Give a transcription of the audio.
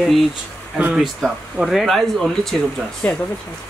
Peach and पिस्ता। और rate? Price only 650। 650।